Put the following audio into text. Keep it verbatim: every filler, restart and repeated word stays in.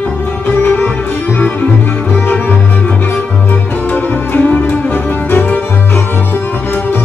(no speech)